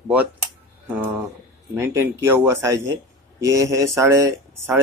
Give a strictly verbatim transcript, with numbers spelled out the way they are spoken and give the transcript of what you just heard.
बहुत मेंटेन किया हुआ साइज है। ये है साढ़े साढ़े।